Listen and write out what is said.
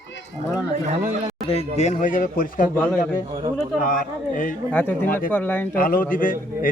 এই ড্রেন হয়ে যাবে, পরিষ্কার জল যাবে, আর এই এতদিনের পর লাইনটা আলো দিবে।